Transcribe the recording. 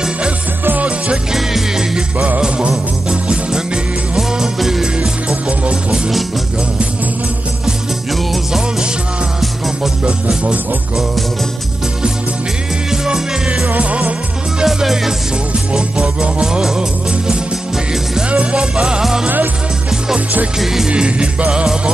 Ezt a csekély hibámat, néha még a Balaton is megáll. Józanságomat bennem az akar. Néha-néha beleiszom magamat. Nézd el, babám, ezt a csekély hibámat.